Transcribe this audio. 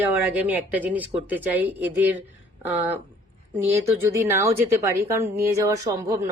যাওয়ার আগে আমি একটা জিনিস করতে চাই, এদের নিয়ে তো যদি নাও যেতে পারি, কারণ নিয়ে যাওয়া সম্ভব।